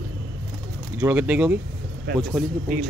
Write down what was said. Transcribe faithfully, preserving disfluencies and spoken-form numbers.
जोड़ कितने की होगी? पूछ खोली इसकी पूछ।